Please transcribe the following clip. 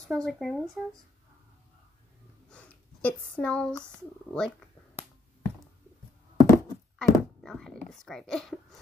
Smells like Ramie's house. It smells like, I don't know how to describe it.